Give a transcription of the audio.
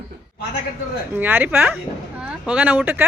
ಆರಿಫ, ಹೋಗೋಣ ಊಟಕ್ಕೆ?